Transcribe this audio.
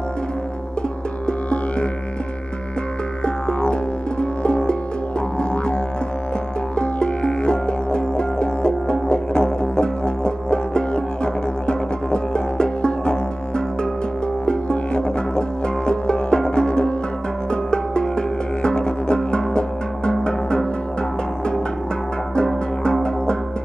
(no speech)